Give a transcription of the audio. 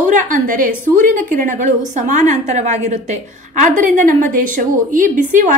ಸೌರ ಅಂದರೆ ಸೂರ್ಯನ ಕಿರಣಗಳು ಸಮಾನಾಂತರವಾಗಿರುತ್ತೆ. ಆದ್ದರಿಂದ ನಮ್ಮ ದೇಶವು ಈ ಬಿಸಿ.